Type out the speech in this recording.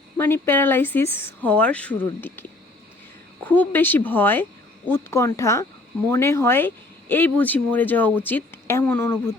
মানে প্যারালাইসিস হওয়ার শুরুর দিকে। খুব বেশি ভয়, উৎকণ্ঠা, মনে হয় এই বুঝি মরে যাওয়া উচিত, এমন অনুভূতি।